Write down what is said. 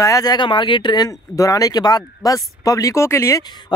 जाएगा। मालगाड़ी ट्रेन दौड़ाने के बाद बस पब्लिकों के लिए।